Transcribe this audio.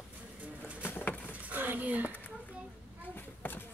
Yeah.